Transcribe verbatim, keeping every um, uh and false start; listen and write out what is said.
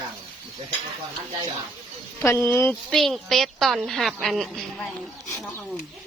เพิ่นปิ้งเป็ดตอนหับอัน ไว้น้ององุ่น.